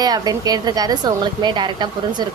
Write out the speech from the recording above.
அப்படின்னு கேட்டிருக்காரு. ஸோ உங்களுக்குமே டைரெக்டாக புரிஞ்சிருக்கும்.